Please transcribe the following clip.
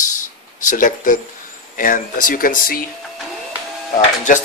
Selected, and as you can see, in just